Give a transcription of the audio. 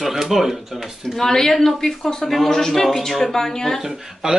Trochę boję teraz tym. No ale jedno piwko sobie możesz wypić chyba, nie? Ale